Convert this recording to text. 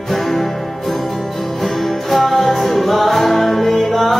ถ้าจะลาไม่ลา